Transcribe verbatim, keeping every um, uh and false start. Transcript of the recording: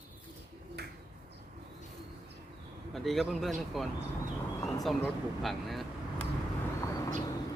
สวัสดีครับเพื่อนๆทุกคน คนซ่อมรถปลูกผักนะ